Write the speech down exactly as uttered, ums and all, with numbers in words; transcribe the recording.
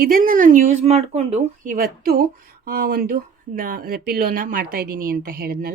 ಇದನ್ನು ನಾನು ಯೂಸ್ ಮಾಡಿಕೊಂಡು ಇವತ್ತು ಒಂದು ಪಿಲ್ಲೋನ ಮಾಡ್ತಾಯಿದ್ದೀನಿ ಅಂತ ಹೇಳಿದ್ನಲ್ಲ.